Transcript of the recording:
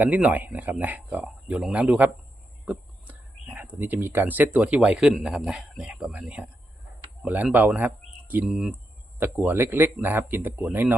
กันนิดหน่อยนะครับนะก็โยนลงน้ำดูครับปึ๊บ ตัวนี้จะมีการเซตตัวที่ไวขึ้นนะครับนะเนี่ยประมาณนี้ฮะ balance เบานะครับ กินตะกั่วเล็กๆนะครับ กินตะกั่วน้